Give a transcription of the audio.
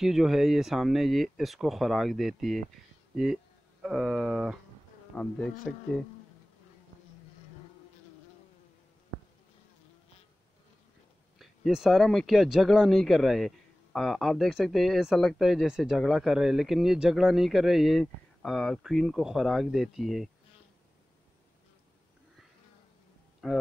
की जो है ये सामने ये इसको खुराक देती है। ये आप देख सकते हैं। ये सारा मक्खियाँ झगड़ा नहीं कर रहे हैं, आप देख सकते हैं ऐसा लगता है जैसे झगड़ा कर रहे हैं, लेकिन ये झगड़ा नहीं कर रहे, ये क्वीन को खुराक देती है।